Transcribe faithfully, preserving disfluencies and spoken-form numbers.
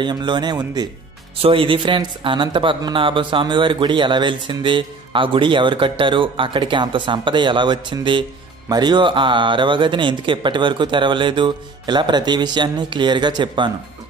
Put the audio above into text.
ఆలయంలోనే ఉంది. సో ఇది ఫ్రెండ్స్, అనంత పద్మనాభ స్వామి వారి గుడి ఎలా వెలిసింది, ఆ గుడి ఎవరు కట్టారు, అక్కడికి అంత సంపద ఎలా వచ్చింది, మరియు ఆ ఆరవ గదిని ఎందుకు ఇప్పటి వరకు తెరవలేదు, ఇలా ప్రతి విషయాన్ని క్లియర్గా చెప్పాను.